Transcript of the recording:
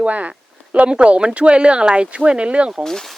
ว่า ลมโกรกมันช่วยเรื่องอะไรช่วยในเรื่องของ